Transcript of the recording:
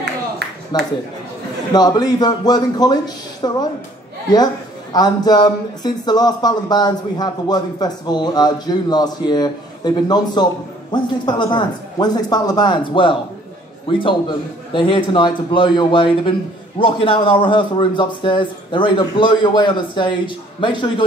And that's it. No, I believe they're at Worthing College, is that right? Yeah. And since the last Battle of the Bands we had for Worthing Festival, June last year, they've been non-stop. When's the next Battle of the Bands? When's the next Battle of the Bands? Well, we told them they're here tonight to blow you away. They've been rocking out in our rehearsal rooms upstairs. They're ready to blow you away on the stage. Make sure you got